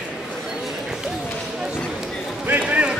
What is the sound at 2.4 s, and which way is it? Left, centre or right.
Basketball bounce, right.